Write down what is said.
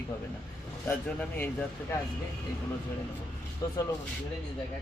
হবে না, তার জন্য আমি এই জাত থেকে আজকে এইগুলো ঝেড়ে নেবো। তো চলো ঝেড়ে নিয়ে যাক।